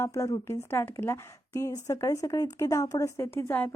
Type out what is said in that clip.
आपला routine start केला. ती सकाळी सकाळी इतकी धावपळ असते ती जाय.